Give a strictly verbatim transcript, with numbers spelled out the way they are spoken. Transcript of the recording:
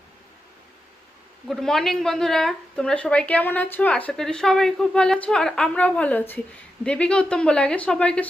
Good morning বন্ধুরা, তোমরা সবাই কেমন আছো? আশা করি সবাই খুব ভালো আছো আর আমরাও ভালো আছি। দেবিকা উত্তম লাগে সবাইকে।